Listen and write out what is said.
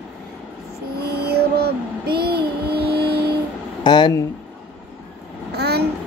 في ربي. أن. أن.